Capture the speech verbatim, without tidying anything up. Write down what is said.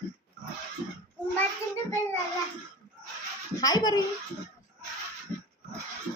Hi പറയൂ.